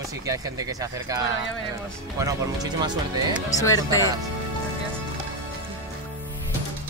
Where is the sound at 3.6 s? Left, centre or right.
Centre.